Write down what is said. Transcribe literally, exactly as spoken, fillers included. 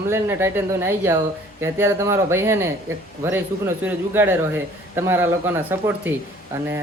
ને ટાઇટન ધોઈને આવી જાઓ કે અત્યારે તમારો ભાઈ હે ને એક વરે સુખનો સૂરજ ઉગાડેલો છે તમારા લોકોના સપોર્ટથી અને.